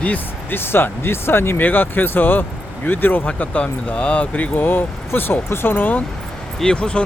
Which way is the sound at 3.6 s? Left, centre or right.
Left.